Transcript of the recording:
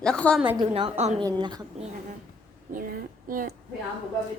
แล้วก็มาดูน้องออมเย็นนะครับเนี่ยนะ เนี่ยนะเนี่ย พยายามบอกว่าไม่